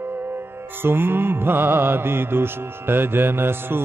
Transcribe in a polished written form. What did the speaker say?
സുംഭാദിദുഷ്ടജനസൂ.